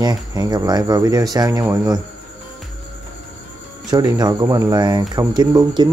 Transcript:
Nha. Hẹn gặp lại vào video sau nha mọi người. Số điện thoại của mình là 0949.